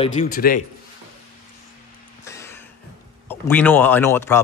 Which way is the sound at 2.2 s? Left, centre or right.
Centre.